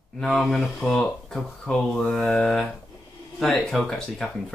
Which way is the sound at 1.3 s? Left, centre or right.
Centre.